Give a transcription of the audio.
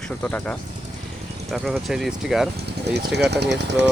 100 টাকা। তারপর হচ্ছে এই যে স্টিকার, এই স্টিকারটা নিয়েছিল।